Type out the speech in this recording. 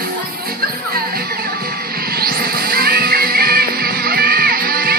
(no speech)